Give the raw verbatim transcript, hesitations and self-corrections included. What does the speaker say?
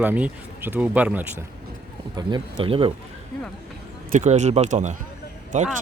Że to był bar mleczny. No, Pewnie, pewnie był. Nie mam. Ty kojarzysz Baltonę, tak? A,